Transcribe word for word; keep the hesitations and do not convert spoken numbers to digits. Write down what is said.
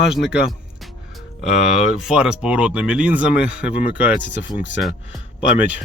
Багажника. Е, Фара з поворотними лінзами, вимикається ця функція. Пам'ять.